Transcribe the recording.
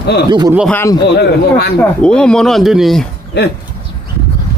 เออ อยู่ผุนบ่พัน โอ้ อยู่ผุนบ่พัน โอ้ มานอนอยู่นี่ เอ๊ะ